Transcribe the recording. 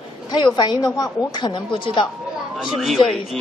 他有反应的话，我可能不知道，是不是这个意思？